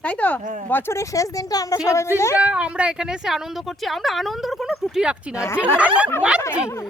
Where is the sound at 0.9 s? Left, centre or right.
Left.